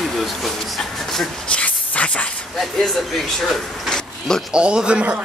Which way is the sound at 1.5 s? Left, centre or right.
Left.